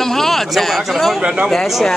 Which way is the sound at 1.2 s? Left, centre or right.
Centre.